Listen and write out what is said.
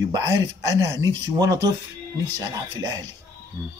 يبقى عارف أنا نفسي وأنا طفل نفسي العب في الأهلي.